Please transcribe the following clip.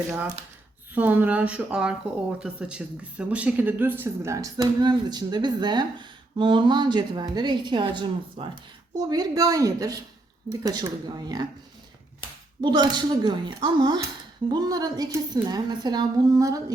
Sonra şu arka ortası çizgisi. Bu şekilde düz çizgiler çizebilmemiz için de bize normal cetvellere ihtiyacımız var. Bu bir gönyedir. Dik açılı gönye. Bu da açılı gönye ama bunların ikisine, mesela bunların